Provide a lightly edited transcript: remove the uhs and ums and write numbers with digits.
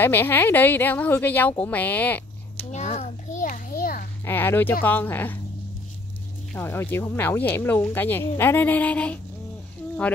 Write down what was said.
Để mẹ hái đi, để nó hư cây dâu của mẹ. No, here, here. À, đưa cho con hả? Trời ơi, chịu không nổi với em luôn cả nhà. Đây đây đây đây đây.